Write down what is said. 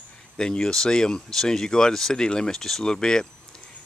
Then you'll see them as soon as you go out of the city limits just a little bit.